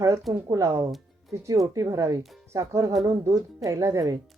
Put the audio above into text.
हळद कुंकू लावावं, तिची ओटी भरावी, साखर घालून दूध प्यायला द्यावे.